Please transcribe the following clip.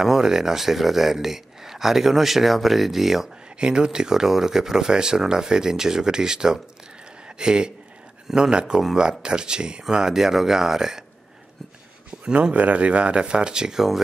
L'amore dei nostri fratelli, a riconoscere le opere di Dio in tutti coloro che professano la fede in Gesù Cristo e non a combatterci, ma a dialogare, non per arrivare a farci convertire.